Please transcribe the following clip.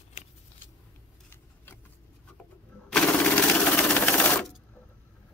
(no speech)